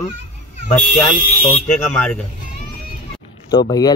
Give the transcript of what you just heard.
भट्टियान पहुंचने का मार्ग। तो भैया।